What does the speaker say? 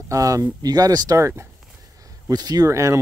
You got to start with fewer animals.